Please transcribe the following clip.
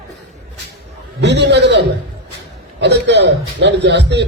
ಬೀದಿ ಮ್ಯಾಗದಾನ. ಅದಕ್ಕ ನಾನು ಜಾಸ್ತಿ.